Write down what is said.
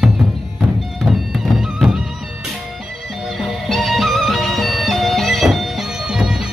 (no speech)